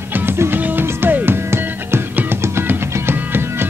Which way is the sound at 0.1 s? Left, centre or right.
Right.